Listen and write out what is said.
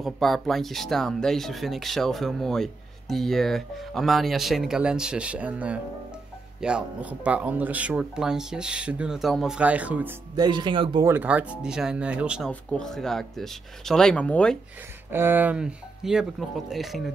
Nog een paar plantjes staan. Deze vind ik zelf heel mooi. Die Amania senegalensis en ja, nog een paar andere soort plantjes. Ze doen het allemaal vrij goed. Deze ging ook behoorlijk hard. Die zijn heel snel verkocht geraakt. Dus het is alleen maar mooi. Hier heb ik nog wat